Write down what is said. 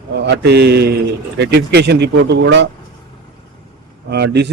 అటు rectification report కూడా.